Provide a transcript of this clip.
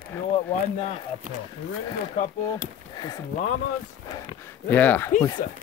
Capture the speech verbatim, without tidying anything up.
You know what? Why not uphill? We ran into a couple with some llamas. Yeah. Pizza.